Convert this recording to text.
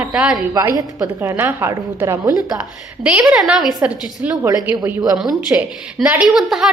ರಿವಾಯತ್ ಪದಗಳನ್ನು ಹಾಡುವುದರ ಮೂಲಕ ದೇವರನ್ನ ವಿಸರ್ಜಿಸಲು ಒಳಗೆ ಒಯ್ಯುವ ಮುಂಚೆ ನಡೆಯುವಂತಹ.